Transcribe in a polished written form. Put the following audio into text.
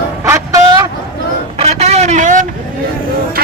ಮತ್ತು ಪ್ರತಿಯೊಂದು.